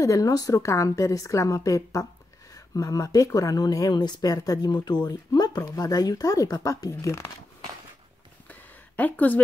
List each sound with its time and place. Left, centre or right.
0.0 s a woman's voice: left
3.9 s speech: left
8.5 s a sound: centre